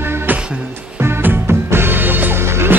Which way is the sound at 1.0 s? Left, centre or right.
Right.